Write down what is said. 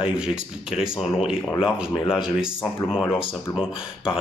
Live, j'expliquerai ça en long et en large, mais là, je vais simplement par